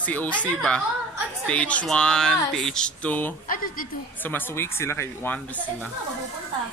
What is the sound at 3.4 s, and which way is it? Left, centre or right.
Speech, left.